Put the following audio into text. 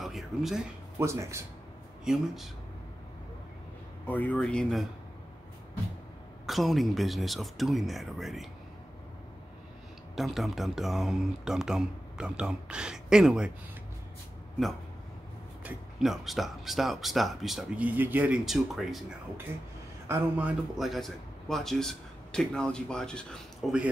Out here. You know what I'm saying? What's next? Humans? Or are you already in the cloning business of doing that already? Dum dum dum dum dum dum dum dum. Anyway, no. No, stop, stop, stop. You stop. You're getting too crazy now, okay? I don't mind, like I said, watches, technology watches over here.